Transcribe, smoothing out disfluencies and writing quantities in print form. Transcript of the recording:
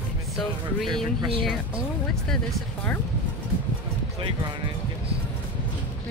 So green here. Oh, what's that? There's a farm? Playground, I guess.